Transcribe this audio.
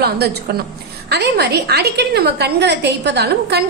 வந்து வச்சுக்கணும். அதே மாதிரி அடிக்கடி நம்ம கண்களை தேய்ப்பதாலும் கண்